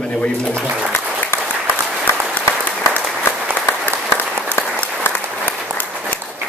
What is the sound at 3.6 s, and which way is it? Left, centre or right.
Applause, left.